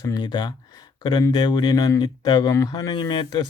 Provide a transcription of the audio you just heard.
그런데 우리는 이따금 하느님의 뜻.